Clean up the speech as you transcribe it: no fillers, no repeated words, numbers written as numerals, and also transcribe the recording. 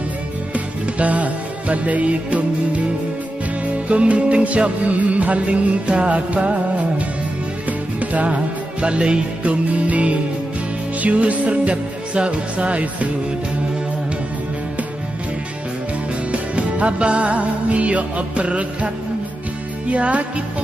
Ta balai kum ni kum ting syam haling tak ba. Ta balai kum ni syu serdap sa uksai sudah. Habang yo perkat ya ki.